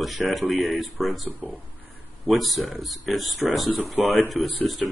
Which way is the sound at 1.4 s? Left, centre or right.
Right.